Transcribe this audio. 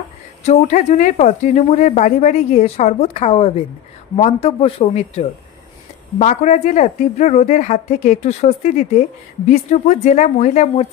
4 জুনের পর তৃণমূলের বাড়ি বাড়ি গিয়ে শরবত খাওয়াবেন, মন্তব্য সৌমিত্রর। বাঁকুড়া জেলার তীব্র রোদের হাত থেকে একটু স্বস্তি দিতে বিষ্ণুপুর জেলা মহিলা মোর্চা।